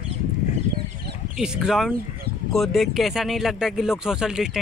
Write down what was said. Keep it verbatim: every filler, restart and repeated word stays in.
इस ग्राउंड को देख के ऐसा नहीं लगता कि लोग सोशल डिस्टेंस।